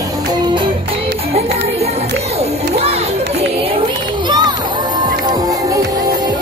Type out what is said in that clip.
Here we go.